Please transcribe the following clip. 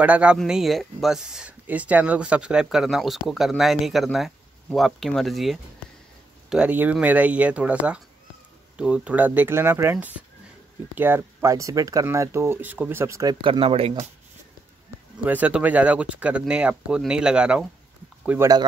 बड़ा काम नहीं है, बस इस चैनल को सब्सक्राइब करना, उसको करना है नहीं करना है वो आपकी मर्ज़ी है। तो यार ये भी मेरा ही है थोड़ा सा, तो थोड़ा देख लेना फ्रेंड्स, क्योंकि यार पार्टिसिपेट करना है तो इसको भी सब्सक्राइब करना पड़ेगा। वैसे तो मैं ज़्यादा कुछ करने आपको नहीं लगा रहा हूँ, कोई बड़ा काम।